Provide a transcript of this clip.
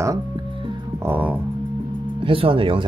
회수하는 영상.